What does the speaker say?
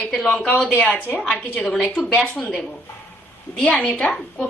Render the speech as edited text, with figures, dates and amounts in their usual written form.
এতে লঙ্কাও দেওয়া আছে, আর কিছু দেবো না, একটু বেসন দেবো। দিয়ে আমি এটা খুব